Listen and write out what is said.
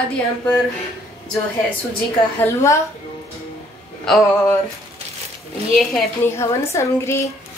यहाँ पर जो है सूजी का हलवा और ये है अपनी हवन सामग्री।